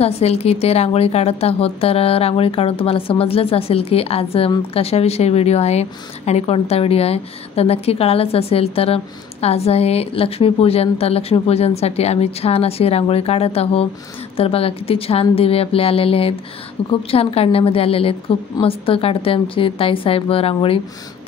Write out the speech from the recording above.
असेल की ते रांगोळी काढत आहोत, तर रांगोळी काढून तुम्हाला समजलंच असेल की आज कशाविषयी व्हिडिओ आहे आणि कोणता व्हिडिओ आहे, तर नक्की कळालंच असेल. तर आज आहे लक्ष्मीपूजन, तर लक्ष्मीपूजनसाठी आम्ही छान अशी रांगोळी काढत आहोत. तर बघा किती छान दिवे आपले आलेले आहेत, खूप छान काढण्यामध्ये आलेले आहेत, खूप मस्त काढते आमची ताईसाहेब रांगोळी.